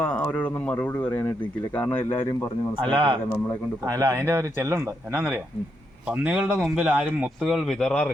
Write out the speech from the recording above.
അവരോടൊന്നും മറുപടി പറയാനായിട്ട് നിൽക്കില്ല. കാരണം എല്ലാവരും പറഞ്ഞ് മനസ്സിലാക്കി നമ്മളെ കൊണ്ട് അല്ല, അതിന്റെ ഒരു ചെല്ലുണ്ട്. എന്നാന്നറിയോ? പന്നികളുടെ മുമ്പിൽ ആരും മുത്തുകൾ വിതറാറില്ല.